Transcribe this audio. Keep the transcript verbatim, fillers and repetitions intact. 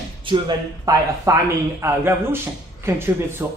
Driven by a farming uh, revolution, contributes to.